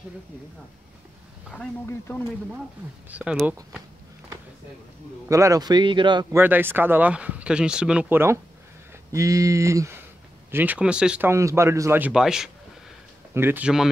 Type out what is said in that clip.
Chega aqui, vem cá. Caralho, mal gritão no meio do mato, mano. Isso é louco. Galera, eu fui guardar a escada lá que a gente subiu no porão. E a gente começou a escutar uns barulhos lá de baixo. Um grito de uma